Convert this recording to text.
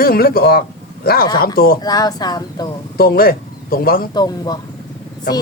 ลืมเลยไปออกล่าวสามตัว ลาวสามตัว ตรงเลย ตรงบ้าง ตรงบ่